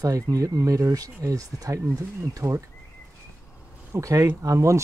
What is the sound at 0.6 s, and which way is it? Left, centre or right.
Speech, right.